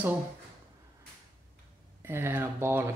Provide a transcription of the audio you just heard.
And a ball of